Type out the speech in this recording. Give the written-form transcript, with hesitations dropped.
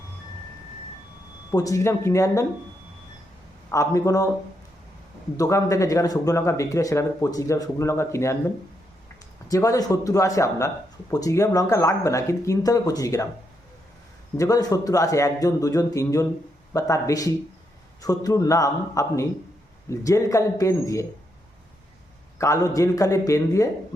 25 গ্রাম কিনে আনবেন। আপনি কোনো দোকান থেকে যেখানে শুকনো লঙ্কা বিক্রি হয় সেখান থেকে 25 গ্রাম শুকনো লঙ্কা কিনে আনবেন। যে কজন শত্রু আছে আপনার, 25 গ্রাম লঙ্কা লাগবে না, কিন্তু কিনতে হবে 25 গ্রাম। যে কজন শত্রু আছে, একজন, দুজন, তিনজন বা তার বেশি, শত্রুর নাম আপনি জেলকালি পেন দিয়ে, কালো জেলকালি পেন দিয়ে।